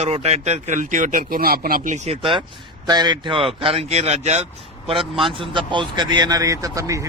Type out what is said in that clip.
Rotavator, cultivator करून आपण आपले शेत तयारी ठेवावं, कारण की राज्यात परत मान्सूनचा पाऊस कधी येणार आहे त्याचा मी.